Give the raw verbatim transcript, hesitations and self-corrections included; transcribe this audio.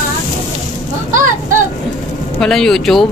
Walang YouTube?